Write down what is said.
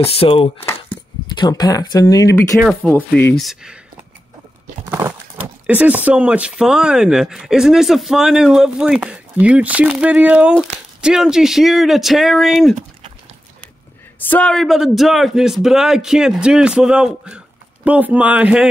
So compact. I need to be careful with these. This is so much fun. Isn't this a fun and lovely YouTube video? Don't you hear the tearing? Sorry about the darkness, but I can't do this without both my hands.